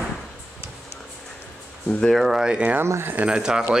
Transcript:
There I am, and I talk like